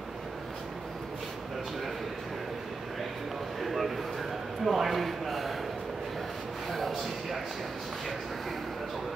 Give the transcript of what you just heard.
That's an 1100. No, I mean, Oh, CTX, yeah, CTX 1300, that's over.